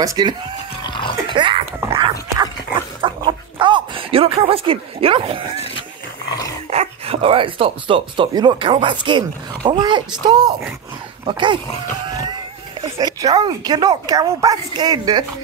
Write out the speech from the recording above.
Baskin. Stop! You're not Carole Baskin. You're not. All right, stop, stop, stop. You're not Carole Baskin. All right, stop. Okay. It's a joke. You're not Carole Baskin.